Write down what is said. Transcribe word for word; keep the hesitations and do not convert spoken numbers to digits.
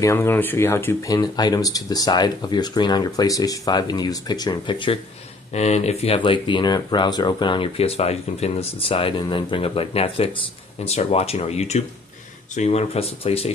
I'm going to show you how to pin items to the side of your screen on your PlayStation five and use picture in picture. And if you have like the internet browser open on your P S five, you can pin this to the side and then bring up like Netflix and start watching, or YouTube. So you want to press the PlayStation